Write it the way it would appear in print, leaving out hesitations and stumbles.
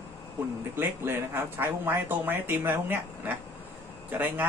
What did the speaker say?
หุ่นเล็กๆเลยนะครับ ใช้พวกไม้ตรงไม้ติมอะไรพวกเนี้ยนะ จะได้ง่าย